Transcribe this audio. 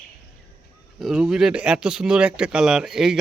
Ruby red এত সুন্দর একটা কালার। এই।